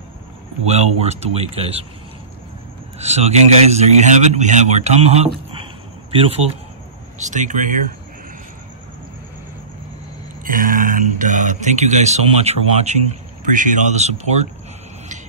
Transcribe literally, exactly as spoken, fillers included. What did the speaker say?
Well worth the wait, guys. So again, guys, there you have it. We have our tomahawk. Beautiful steak right here. And uh, thank you guys so much for watching. Appreciate all the support.